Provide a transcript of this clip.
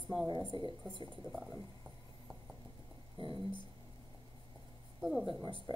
Smaller as I get closer to the bottom. And a little bit more spread.